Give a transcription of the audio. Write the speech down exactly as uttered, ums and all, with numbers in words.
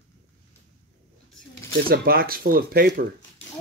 It's a box full of paper.